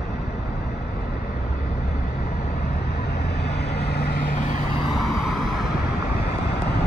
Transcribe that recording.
(no speech)